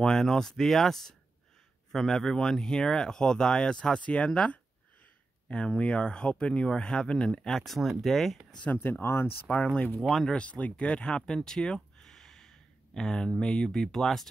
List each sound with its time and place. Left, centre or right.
0.0 s speech: centre
7.6 s speech: centre
9.0 s speech: left
9.9 s speech: centre
10.2 s speech: left